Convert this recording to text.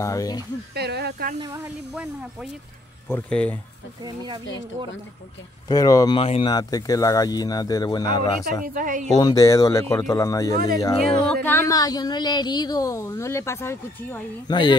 Pero esa carne va a salir buena, ese pollito. ¿Por qué? Porque mira bien gorda. Pero imagínate que la gallina de buena raza, un dedo le cortó la Nayeli ya. No, cama, yo no le he herido, no le he pasado el cuchillo ahí. Nayeli.